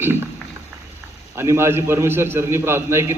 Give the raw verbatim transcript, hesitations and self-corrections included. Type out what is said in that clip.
आणि माझी परमेश्वर चरणी प्रार्थना आहे की.